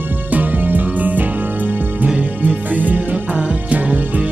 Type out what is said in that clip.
Make me feel I don't.